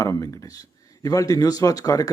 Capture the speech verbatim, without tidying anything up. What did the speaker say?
వెంకటేష్. ఇవాల్టి news watch కార్యక్రమం.